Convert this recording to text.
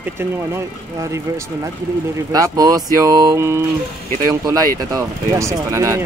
Yan yung ano, River Esplanade, Iloilo River. Tapos yung ito yung tulay, ito yung Esplanade.